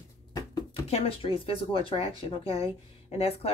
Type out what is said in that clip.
Chemistry is physical attraction, okay? And that's